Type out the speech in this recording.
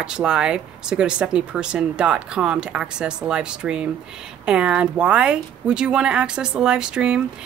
Live. So go to stephanieperson.com to access the live stream. And why would you want to access the live stream?